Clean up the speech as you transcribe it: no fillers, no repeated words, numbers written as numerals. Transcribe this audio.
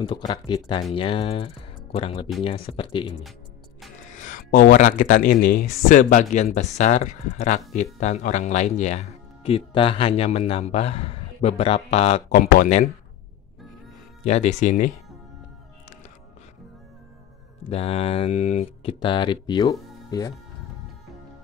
Untuk rakitannya kurang lebihnya seperti ini. Power rakitan ini sebagian besar rakitan orang lain ya. Kita hanya menambah beberapa komponen ya di sini. Dan kita review ya.